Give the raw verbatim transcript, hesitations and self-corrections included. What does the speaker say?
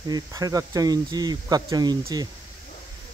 이 팔각정인지 육각정인지.